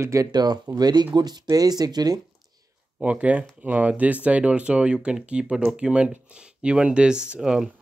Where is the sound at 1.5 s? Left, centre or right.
Right.